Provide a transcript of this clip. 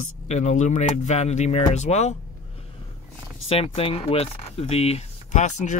An illuminated vanity mirror as well. Same thing with the passenger